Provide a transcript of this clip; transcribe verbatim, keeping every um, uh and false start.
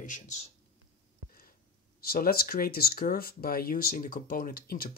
So let's create this curve by using the component interpolate.